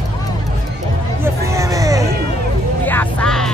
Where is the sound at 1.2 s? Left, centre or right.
Centre.